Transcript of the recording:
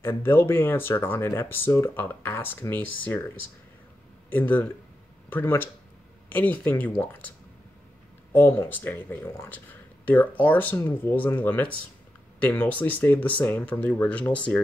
And they'll be answered on an episode of Ask Me series. In the pretty much anything you want. Almost anything you want. There are some rules and limits. They mostly stayed the same from the original series.